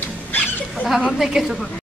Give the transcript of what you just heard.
¿A dónde quedó?